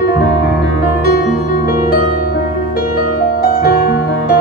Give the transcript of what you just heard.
(no speech)